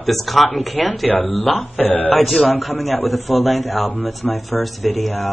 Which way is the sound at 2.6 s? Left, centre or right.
Centre.